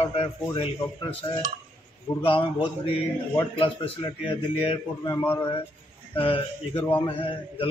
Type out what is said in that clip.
है, 4 हेलीकॉप्टर्स है। गुड़गांव में बहुत बड़ी world class facility है। दिल्ली एयरपोर्ट में हमारा है, इगरवा में है।